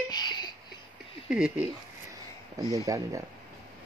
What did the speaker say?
Jajal, jajal.